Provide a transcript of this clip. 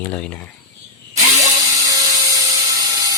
นี้เลยนะ